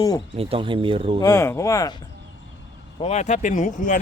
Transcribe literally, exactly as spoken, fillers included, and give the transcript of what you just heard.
ไม่ต้องให้มีรู เออเพราะว่า เพราะว่าถ้าเป็นหนูครัว